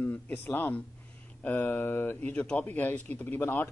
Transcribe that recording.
Islam, ये जो topic है इसकी तकरीबन 8।